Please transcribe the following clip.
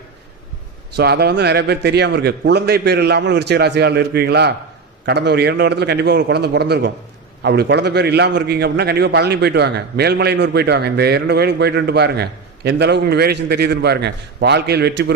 So அதை வந்து நிறைய பேர் தெரியாமல் இருக்குது. குழந்தை பேர் இல்லாமல் விருச்சிக ராசிக்காரர்கள் இருக்கிறீங்களா? கடந்த ஒரு 2 வருடத்தில் கண்டிப்பாக ஒரு குழந்தை பிறந்திருக்கும். அப்படி குழந்தை பேர் இல்லாமல் இருக்கீங்க அப்படின்னா கண்டிப்பாக பழனி போயிட்டு வாங்க, மேல்மலையனூர் போயிட்டு வாங்க. இந்த 2 கோயிலுக்கு போயிட்டு வந்துட்டு பாருங்கள், எந்த அளவுக்கு உங்களுக்கு வேரியேஷன் தெரியுதுன்னு பாருங்கள். வாழ்க்கையில் வெற்றி.